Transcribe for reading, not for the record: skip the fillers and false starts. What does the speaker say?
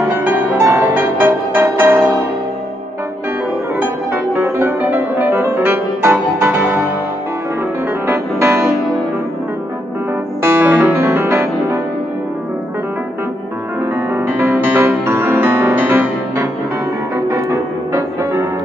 (no speech)